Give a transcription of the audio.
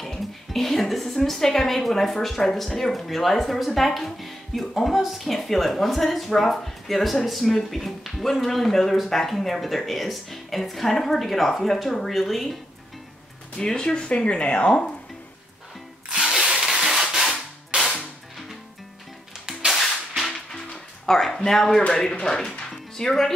And this is a mistake I made when I first tried this. I didn't realize there was a backing. You almost can't feel it. One side is rough, the other side is smooth, but you wouldn't really know there was a backing there, but there is. And it's kind of hard to get off. You have to really use your fingernail. All right, now we are ready to party. So you're going to